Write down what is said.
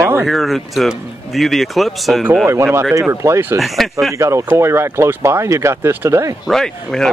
We're here to view the eclipse. Ocoee, one of my favorite places. So you got Ocoee right close by, and you got this today. Right. We had